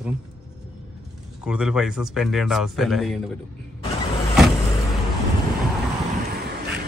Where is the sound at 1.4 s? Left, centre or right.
Centre.